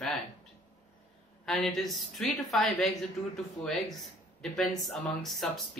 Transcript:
Fact. And it is 3 to 5 eggs or 2 to 4 eggs, depends among subspecies.